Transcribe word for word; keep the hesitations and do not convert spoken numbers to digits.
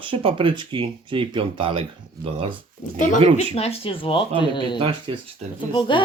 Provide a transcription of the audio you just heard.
Trzy papryczki, czyli piątalek do nas z niej To mamy wróci. piętnaście złotych. Mamy piętnaście z czterdziestu. To.